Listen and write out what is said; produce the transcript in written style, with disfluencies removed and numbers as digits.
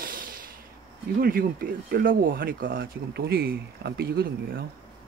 이걸 지금 빼려고 하니까 지금 도저히 안 빼지거든요.